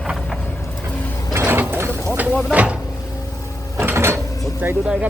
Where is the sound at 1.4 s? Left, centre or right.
Right.